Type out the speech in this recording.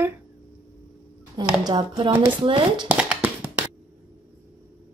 And put on this lid.